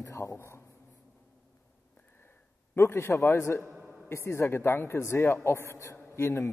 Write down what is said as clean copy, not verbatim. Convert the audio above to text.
Windhauch. Möglicherweise ist dieser Gedanke sehr oft jenem